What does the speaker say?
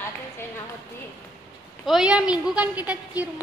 Oh iya, Minggu kan kita cuci rumah.